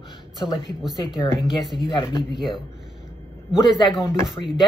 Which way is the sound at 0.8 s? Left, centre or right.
Centre.